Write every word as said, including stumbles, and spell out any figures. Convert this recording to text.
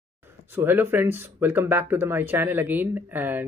So hello friends, welcome back to the my channel again, and